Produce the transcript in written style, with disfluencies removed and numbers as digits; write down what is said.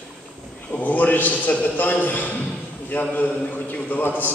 Обговорюючи це питання, я би не хотів вдаватися.